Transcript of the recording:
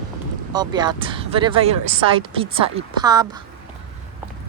Obiad w Riverside Pizza i Pub.